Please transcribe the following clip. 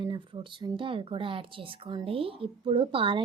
Fruits ఉంటే అవి కూడా యాడ్ చేసుకోండి. ఇప్పుడు పాల.